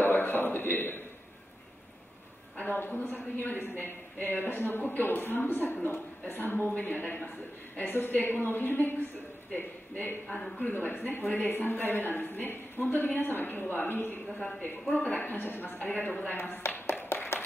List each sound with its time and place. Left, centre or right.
0.0 s a sound: left
2.5 s a woman's voice: left
16.3 s a woman's voice: left
17.1 s clapping: left